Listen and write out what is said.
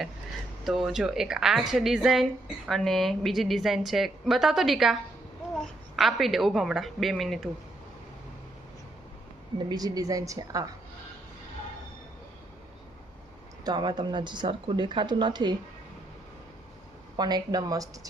તો જો એક આ છે ડિઝાઇન અને બીજી ડિઝાઇન છે. બતાવ તો દીકા, આપી દે. ઊભા હમણાં 2 મિનિટ ઊભ. અને બીજી ડિઝાઇન છે આ. તો આમાં તમને હજી સરખું દેખાતું નથી, પણ એકદમ મસ્ત છે.